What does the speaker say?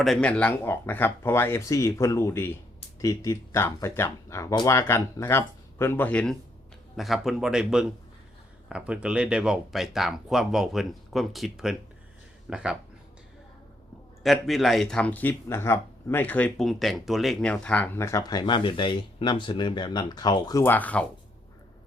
ได้แม่นหลังออกนะครับ เพราะว่า FC เพิ่นรู้ดีที่ติดตามประจำบ่ว่ากันนะครับ เพิ่นบ่เห็น นะครับ เพิ่นบ่ได้เบิ่ง เพิ่นก็เลยได้เว้าไปตามความเว้าเพิ่นความคิดเพิ่น นะครับ แอดวิไลทำคลิปนะครับ ไม่เคยปรุงแต่งตัวเลขแนวทางนะครับให้มาแบบใดนำเสนอแบบนั้นเขาคือว่าเขา